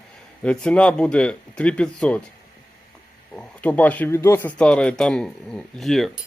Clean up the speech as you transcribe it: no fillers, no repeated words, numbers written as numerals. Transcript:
Ціна буде 3500. Хто бачив відоси старі, там є.